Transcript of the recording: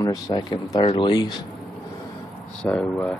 Their second and third leaves. So